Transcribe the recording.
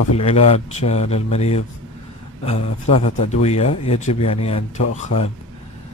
في العلاج للمريض ثلاثة أدوية يجب يعني أن تؤخذ.